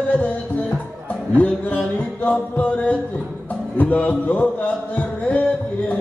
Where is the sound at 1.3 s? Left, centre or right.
Left.